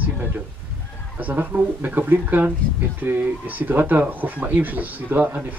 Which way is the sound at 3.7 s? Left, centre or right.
Right.